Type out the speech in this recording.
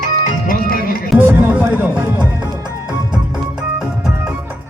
ಊರಿನಪ್ಪ ಇದು.